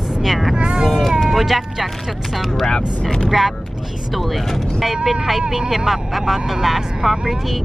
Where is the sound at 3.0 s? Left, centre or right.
Centre.